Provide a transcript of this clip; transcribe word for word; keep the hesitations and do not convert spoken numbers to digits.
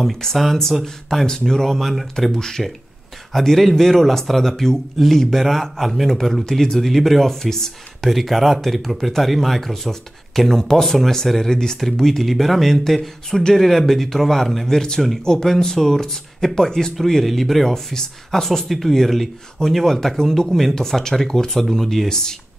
Comic Sans, Times New Roman, Trebuchet. A dire il vero, la strada più libera, almeno per l'utilizzo di LibreOffice per i caratteri proprietari Microsoft, che non possono essere redistribuiti liberamente, suggerirebbe di trovarne versioni open source e poi istruire LibreOffice a sostituirli ogni volta che un documento faccia ricorso ad uno di essi.